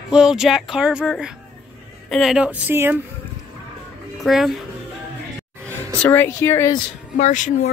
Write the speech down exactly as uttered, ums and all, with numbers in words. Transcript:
Little Jack Carver, and I don't see him. Graham. So right here is Martian War.